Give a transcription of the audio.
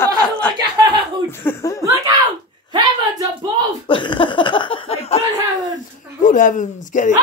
Look out! Look out! Heavens above! Like, good heavens! Good heavens, get it.